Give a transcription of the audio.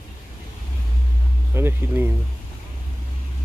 Olha que lindo.